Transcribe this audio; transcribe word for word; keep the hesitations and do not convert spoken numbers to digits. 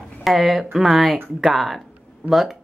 Oh my God. Look.